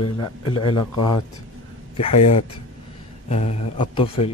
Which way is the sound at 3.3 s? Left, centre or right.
Left.